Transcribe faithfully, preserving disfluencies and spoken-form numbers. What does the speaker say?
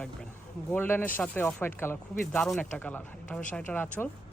রাখবেন। গোল্ডেনের সাথে off white colour, খুবই দারুণ একটা কালার। এটা হবে শাড়িটার আঁচল।